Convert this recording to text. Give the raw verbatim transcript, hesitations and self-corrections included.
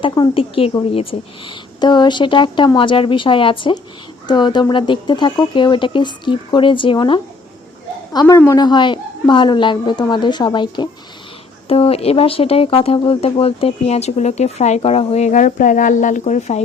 খুন্তি কে ঘুরিয়েছে। তো সেটা একটা মজার বিষয় আছে। তো তোমরা দেখতে থাকো, কেউ এটাকে স্কিপ করে যেও না, আমার মনে হয় ভালো লাগবে তোমাদের সবাইকে। তো এবার সেটাই কথা বলতে বলতে পেঁয়াজগুলোকে ফ্রাই করা হয়ে গেল, প্রায় লাল লাল করে ফ্রাই।